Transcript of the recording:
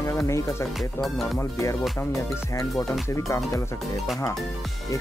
अगर नहीं कर सकते तो आप normal beer bottom या फिर सैंड बॉटम से भी काम चला सकते हैं। पर हाँ, एक